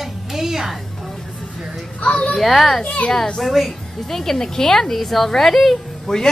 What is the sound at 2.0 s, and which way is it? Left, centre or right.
Speech, left.